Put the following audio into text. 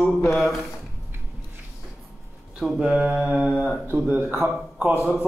To the causal.